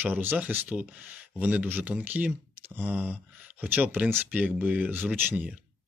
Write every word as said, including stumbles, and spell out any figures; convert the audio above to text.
Шару захисту, вони дуже тонкі, хоча, в принципі, якби зручні.